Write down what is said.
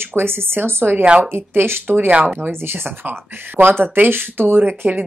Com esse sensorial e texturial, não existe essa palavra, quanto à textura que ele